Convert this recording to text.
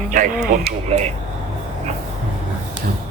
ใช่พูดถูกเลย ครับ